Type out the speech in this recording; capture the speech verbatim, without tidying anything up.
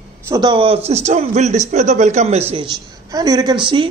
So the system will display the welcome message, and here you can see.